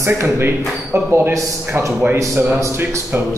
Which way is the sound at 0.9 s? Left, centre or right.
Right.